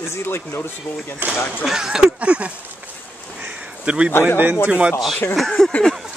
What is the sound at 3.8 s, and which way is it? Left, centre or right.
Speech, right.